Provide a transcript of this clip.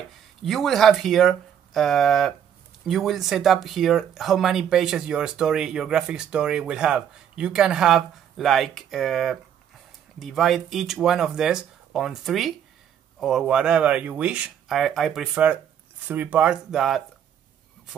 You will have here, you will set up here how many pages your story, your graphic story will have. You can have like divide each one of these on 3 or whatever you wish. I prefer 3 parts that.